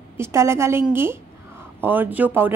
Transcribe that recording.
पिस्ता लगा लेंगे और जो पाउडर।